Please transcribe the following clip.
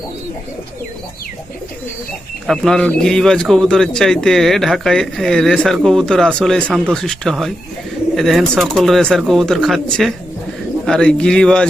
আপনার গিরিবাজ কবুতরের চাইতে ঢাকায় রেসার কবুতর আসলে শান্তশিষ্ট হয়। এ দেখেন সকল রেসার কবুতর খাচ্ছে, আর এই গিরিবাজ।